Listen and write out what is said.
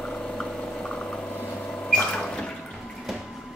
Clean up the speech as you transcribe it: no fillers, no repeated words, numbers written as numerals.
(no speech)